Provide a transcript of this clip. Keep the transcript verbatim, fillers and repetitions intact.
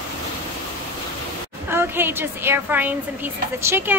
Okay, just air frying some pieces of chicken.